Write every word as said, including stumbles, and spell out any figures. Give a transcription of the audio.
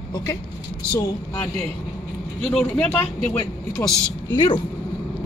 Okay, so and uh, you know, remember they were, it was little.